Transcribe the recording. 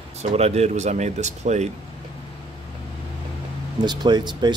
So what I did was I made this plate. And this plate's basically